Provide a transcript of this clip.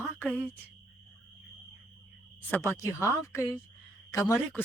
Квакають, собаки гавкають, комари.